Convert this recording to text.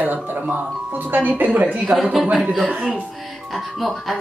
だったらまあ2日に一遍ぐらい時間あると思うんやけど。うん、あ、もう。